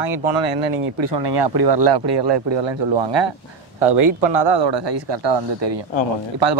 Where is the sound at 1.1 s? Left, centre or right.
Right.